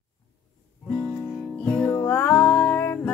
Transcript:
You are.